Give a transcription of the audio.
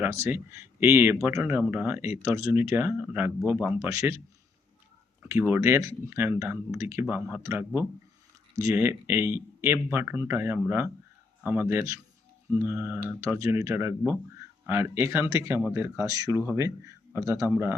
আছে। এই এফ বাটনে আমরা এই তর্জনীটা রাখবো, বাম পাশের কিবোর্ডের ডান দিকে বাম হাত রাখবো, যে এই এফ বাটনটায় আমরা আমাদের তর্জনীটা রাখবো। আর এখান থেকে আমাদের কাজ শুরু হবে, অর্থাৎ আমরা।